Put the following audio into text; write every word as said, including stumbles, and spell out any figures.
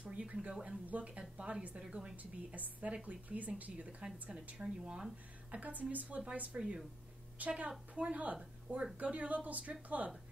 Where you can go and look at bodies that are going to be aesthetically pleasing to you, the kind that's gonna turn you on, I've got some useful advice for you. Check out Pornhub or go to your local strip club.